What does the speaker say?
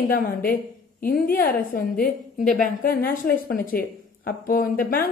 ஆண்டு இந்திய அரசு வந்து இந்த பேங்கை நேஷனலைஸ் பண்ணுச்சு. அப்போ இந்த பேங்க்.